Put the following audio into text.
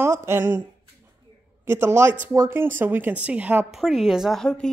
Up and get the lights working so we can see how pretty he is. I hope he